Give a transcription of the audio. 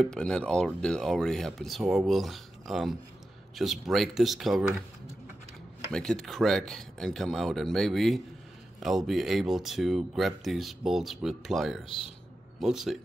And that already happened. So I will just break this cover, make it crack and come out, and maybe I'll be able to grab these bolts with pliers. We'll see.